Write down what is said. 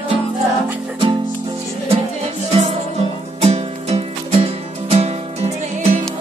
Runter.